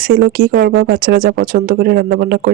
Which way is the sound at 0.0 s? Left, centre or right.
Right.